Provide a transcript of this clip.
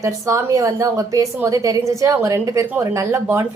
சுவாமியை வந்து அவங்க பேசும்போதே தெரிஞ்சிச்சு அவங்க ரெண்டு பேருக்கும் ஒரு நல்ல பாண்ட்.